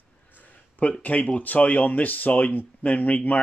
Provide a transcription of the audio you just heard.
Put the cable tie on this side and then remark